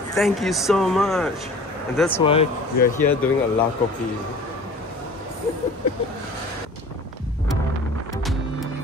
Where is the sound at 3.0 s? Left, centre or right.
Centre.